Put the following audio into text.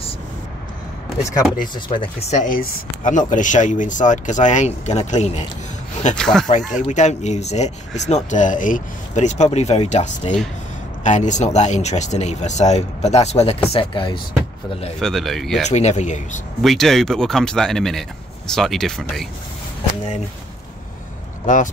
This cupboard is just where the cassette is. I'm not going to show you inside because I ain't going to clean it. Quite frankly, we don't use it. It's not dirty, but it's probably very dusty, and it's not that interesting either. But that's where the cassette goes for the loo. For the loo, yeah. Which we never use. We do, but we'll come to that in a minute. Slightly differently. And then, last